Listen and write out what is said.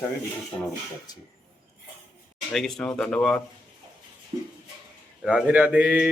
আমি বিশেষ অনুরোধ করছি। হরে কৃষ্ণ, ধন্যবাদ। রাধে রাধে।